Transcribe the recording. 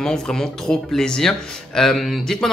Vraiment trop plaisir. Dites-moi.